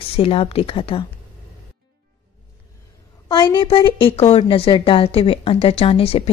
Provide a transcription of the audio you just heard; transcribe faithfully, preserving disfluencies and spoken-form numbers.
सैलाब दिखा था। आईने पर एक और नजर डालते हुए अंदर जाने से।